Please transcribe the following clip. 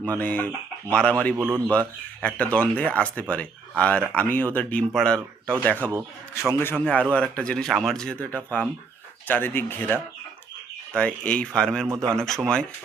মানে মারামারি বলুন বা একটা দ্বন্দ্বে আসতে পারে। আর আমি ওদের ডিম পাড়ারটাও দেখাবো। সঙ্গে সঙ্গে আরও আর একটা জিনিস, আমার যেহেতু এটা ফার্ম চারিদিক ঘেরা, তাই এই ফার্মের মধ্যে অনেক সময়